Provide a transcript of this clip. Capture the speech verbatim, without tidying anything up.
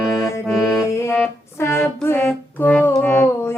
करे सब कोई।